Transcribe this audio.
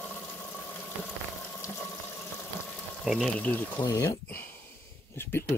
Right now to do the clean out. This bit.